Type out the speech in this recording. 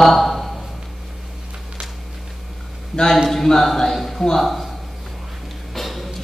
咱这马来看。